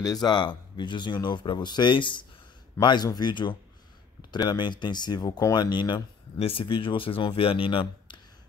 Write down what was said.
Beleza? Videozinho novo para vocês. Mais um vídeo do treinamento intensivo com a Nina. Nesse vídeo vocês vão ver a Nina.